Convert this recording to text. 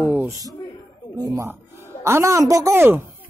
5, 6, pukul.